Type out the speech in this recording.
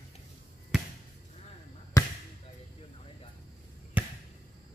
À, mất trời chưa nậu đây trời.